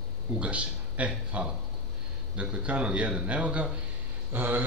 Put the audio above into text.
Ugašeno. E, hvala Bogu. Dakle, kanal 1, evo ga.